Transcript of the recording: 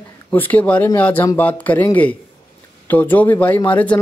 उसके बारे में आज हम बात करेंगे। तो जो भी भाई हमारे चैनल।